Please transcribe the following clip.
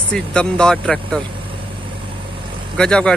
दमदार ट्रैक्टर, गजब का।